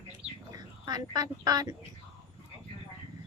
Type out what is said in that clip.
ป้อนป้อนป้อน